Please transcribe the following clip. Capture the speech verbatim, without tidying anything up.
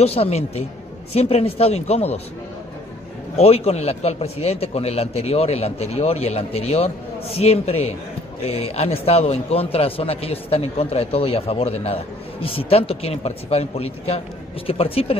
Curiosamente, siempre han estado incómodos. Hoy con el actual presidente, con el anterior, el anterior y el anterior, siempre eh, han estado en contra, son aquellos que están en contra de todo y a favor de nada. Y si tanto quieren participar en política, pues que participen.